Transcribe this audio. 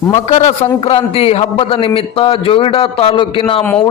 ಮಕರ ಸಂಕ್ರಾಂತಿ ಹಬ್ಬದ ನಿಮಿತ್ತ ಜೋಯಿಡಾ ತಾಲೂಕಿನ.